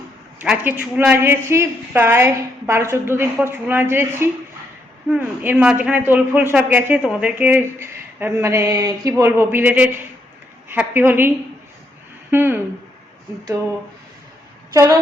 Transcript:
আজকে চুল আঁচড়েছি, প্রায় 12-14 দিন পর চুল আঁচড়েছি। এর মাঝখানে তোলফুল সব গেছে। তোমাদেরকে মানে কি বলবো, বিলেটেড হ্যাপি হোলি। তো চলো।